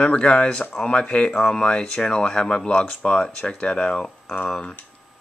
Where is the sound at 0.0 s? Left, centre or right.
Left.